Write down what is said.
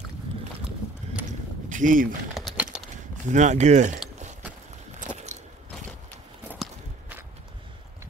Team, this is not good.